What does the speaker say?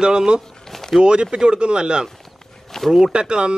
ഇതൊന്ന് യോജിപ്പിച്ച് കൊടുക്കുന്നത് നല്ലതാണ്. റൂട്ടൊക്കെ.